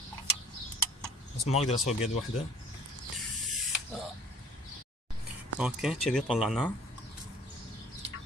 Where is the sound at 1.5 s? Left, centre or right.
Left.